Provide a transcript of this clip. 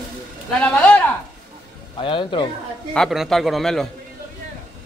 ¡La lavadora! Allá adentro. Ah, pero no está el gordomelo.